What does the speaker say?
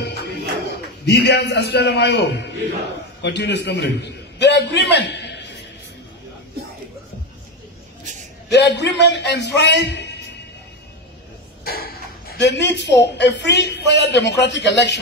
Viva SPLM-IO. Continues, comrade. The agreement enshrined the need for a free, fair, democratic election.